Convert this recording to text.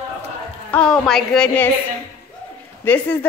Oh my goodness. This is the